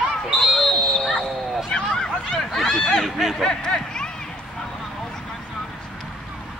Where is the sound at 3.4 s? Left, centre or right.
Centre.